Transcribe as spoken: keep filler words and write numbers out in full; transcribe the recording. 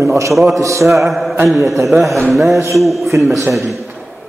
من أشراط الساعة أن يتباهى الناس في المساجد.